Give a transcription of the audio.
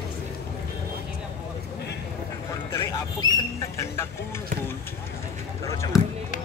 और करे आपको ठंडा ठंडा कूल कूल। करो।